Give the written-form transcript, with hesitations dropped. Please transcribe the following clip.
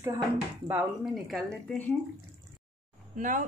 इसको हम बाउल में निकाल लेते हैं। Now.